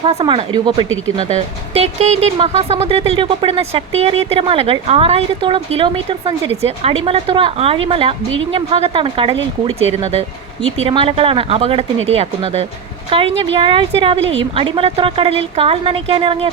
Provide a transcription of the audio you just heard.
പ്രതിഭാസമാണ് രൂപപ്പെട്ടിരിക്കുന്നത്. തെക്കേ ഇന്ത്യൻ മഹാസമുദ്രത്തിൽ രൂപപ്പെടുന്ന ശക്തിയേറിയ തിരമാലകൾ 6000-ത്തോളം കിലോമീറ്റർ സഞ്ചരിച്ച് അടിമലത്തുറ, ആഴിമല, വിഴിഞ്ഞം ഭാഗത്താണ് കടലിൽ കൂടിച്ചേരുന്നത്. ഈ തിരമാലകളാണ് അപകടത്തിനിരയാക്കുന്നത്. കഴിഞ്ഞ വ്യാഴാഴ്ച രാവിലെയും അടിമലത്തുറ കടലിൽ കാൽ നനയ്ക്കാനിറങ്ങിയ